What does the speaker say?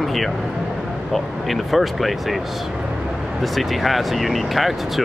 Here, well, in the first place is the city has a unique character to